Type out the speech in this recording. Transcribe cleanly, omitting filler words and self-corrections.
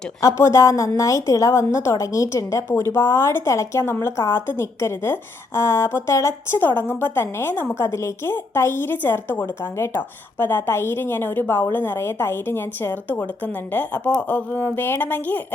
അപ്പോൾ ഇതാ നന്നായി തിള വന്ന് തുടങ്ങിയിട്ടുണ്ട്. അപ്പോൾ ഒരുപാട് തിളയ്ക്കാൻ നമ്മൾ കാത്ത് നിൽക്കരുത്. അപ്പോൾ തിളച്ച് തുടങ്ങുമ്പോൾ തന്നെ നമുക്കതിലേക്ക് തൈര് ചേർത്ത് കൊടുക്കാം കേട്ടോ. അപ്പോൾ അതാ തൈര് ഞാൻ ഒരു ബൗൾ നിറയെ തൈര് ഞാൻ ചേർത്ത് കൊടുക്കുന്നുണ്ട്. അപ്പോൾ വേണമെങ്കിൽ